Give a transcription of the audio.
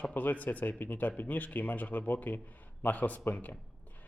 Позиція — це і підняття підніжки, і менш глибокий нахил спинки.